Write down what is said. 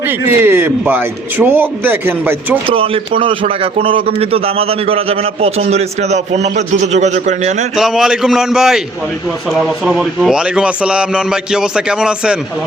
এ ভাই চোখ দেখেন ভাই, চোখ অনলি 1500 টাকা, কোনো রকম কিন্তু দামাদামি করা যাবে না। পছন্দ স্ক্রিনে দেওয়া ফোন নম্বর দ্রুত যোগাযোগ করে নিয়ে নেন। আসসালামু আলাইকুম নয়ন ভাই। ওয়ালাইকুম আসসালাম, আসসালামু আলাইকুম। ওয়ালাইকুম আসসালাম নয়ন ভাই, কি অবস্থা, কেমন আছেন?